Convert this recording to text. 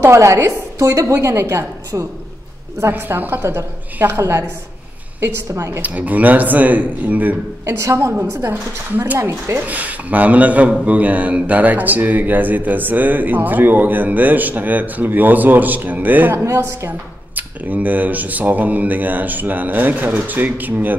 O'rtoqlaringiz to'yda bo'lgan ekan, shu ZAGSdami, qayerdadir yaqinlaringiz aytishdi menga. Bu narsa endi Endi shamol bo'lmasa, daraxt qimirlamaydi. Mana bunaqa bo'lgan, Darakchi gazetasi intervyu olganda shunaqa qilib yozib yuborishganda. Nima yozishgan? Endi o'sha "Sog'indim" degan ashulani, короче, kimga.